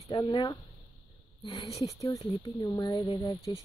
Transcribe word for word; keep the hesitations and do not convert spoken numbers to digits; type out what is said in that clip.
Done now. She's still sleeping no matter that actually.